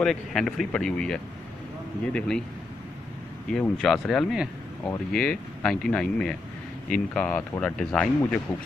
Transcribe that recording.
और एक hand free पड़ी हुई है, ये देख लें, ये 49 रियाल में है और ये 99 में है। इनका थोड़ा डिज़ाइन मुझे खूब।